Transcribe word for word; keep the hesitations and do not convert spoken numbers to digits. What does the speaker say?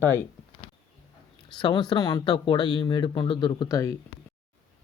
ఉంటాయి. సంవత్సరం అంతా కూడా ఈ మేడిపండ్లు దొరుకుతాయి.